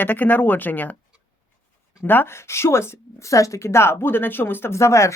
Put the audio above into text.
Таке народження. Да? Щось все ж таки, да, буде на чомусь там завершення.